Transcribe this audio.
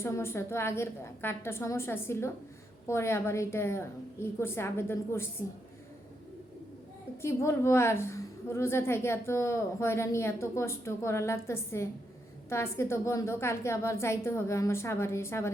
সমস্যা। তো আগের কার্ডটা সমস্যা ছিল, পরে আবার এটা করছে, আবেদন করছি। কি বলবো আর, রোজা থেকে এত হয়রানি, এত কষ্ট করা লাগতেছে। তো আজকে তো বন্ধ, কালকে আবার যাইতে হবে আমার সাভারে।